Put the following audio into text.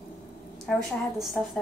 I wish I had the stuff that